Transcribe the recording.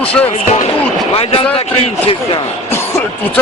Грушевського тут, Майдан закінчився. У.